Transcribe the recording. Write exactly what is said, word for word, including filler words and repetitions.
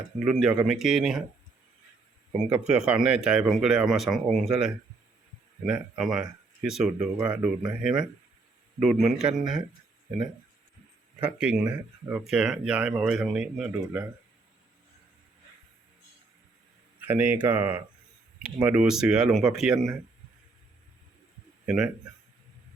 รุ่นเดียวกับเมื่อกี้นี่ฮะ ผมก็เพื่อความแน่ใจ ผมก็เลยเอามาสององค์ซะเลย เห็นไหมเอามาพิสูจน์ดูว่าดูดไหมเห็นไหม ดูดเหมือนกันนะฮะเห็นไหม พระกิ่งนะฮะโอเคฮะย้ายมาไว้ทางนี้เมื่อดูดแล้ว คราวนี้ก็ มาดูเสือหลวงพ่อเพี้ยนนะ เห็นไหม